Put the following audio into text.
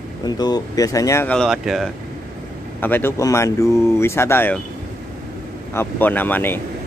Untuk biasanya kalau ada apa itu pemandu wisata ya, apa namanya?